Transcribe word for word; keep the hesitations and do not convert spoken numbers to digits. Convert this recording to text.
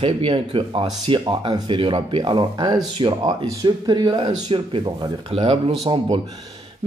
Très bien que A, si A inférieur à B, alors un sur A est supérieur à un sur B. Donc غادي نقلب le symbole.